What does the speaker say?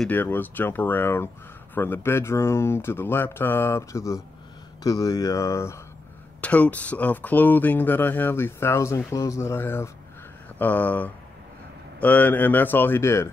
He did was jump around from the bedroom to the laptop to the totes of clothing that I have, the 1,000 clothes that I have, and that's all he did.